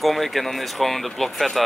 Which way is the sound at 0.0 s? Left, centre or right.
Centre.